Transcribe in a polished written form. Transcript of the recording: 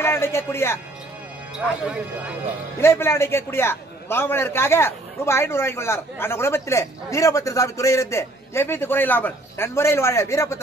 இளைப்பிள்ளை அடைக்கக்கூடிய மாமனருக்காக ரூபாய் 500 வாங்கியுள்ளார். அந்த குடும்பத்திலே வீரபத்திர சாமி துறையிலிருந்து எவ்வித குறையில்லாமல் நன்முறையில் வாழ வீரபத்திர.